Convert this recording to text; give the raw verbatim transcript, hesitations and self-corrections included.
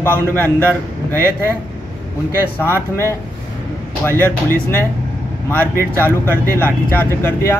Compound में अंदर गए थे, उनके साथ में ग्वालियर पुलिस ने मारपीट चालू कर दी, लाठीचार्ज कर दिया।